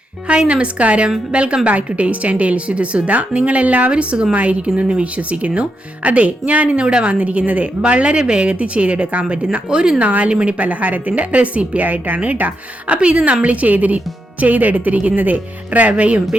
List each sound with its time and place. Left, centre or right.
0.3 s speech: right
10.1 s speech: right